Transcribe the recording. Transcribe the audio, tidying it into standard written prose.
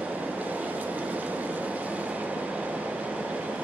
(no speech)